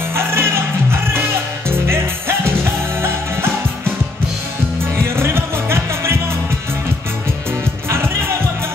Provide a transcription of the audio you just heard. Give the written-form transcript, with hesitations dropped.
Arriba, arriba. Y arriba Oaxaca, primo. Arriba Oaxaca.